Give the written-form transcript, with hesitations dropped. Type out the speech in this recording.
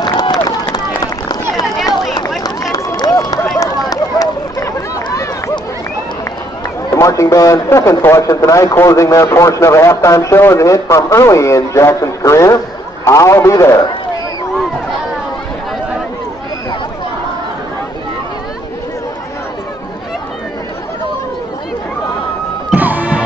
Yeah, Allie, Michael Jackson takes over. The marching band's second selection tonight, closing their portion of the halftime show, is a hit from early in Jackson's career, I'll Be There.